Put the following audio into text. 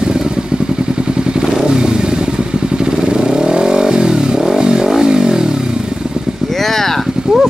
Yeah! Woo!